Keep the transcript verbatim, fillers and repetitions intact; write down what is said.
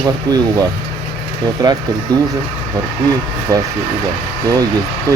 Вартує уваги. То трактор дуже вартує вашої уваги. То є, то.